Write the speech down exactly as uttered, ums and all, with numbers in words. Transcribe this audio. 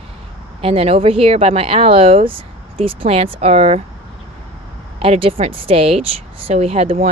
And then over here by my aloes, these plants are at a different stage. So we had the one.